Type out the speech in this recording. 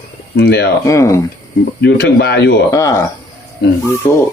เดี๋ยว อยู่เทิงบ่าอยู่ อยู่โต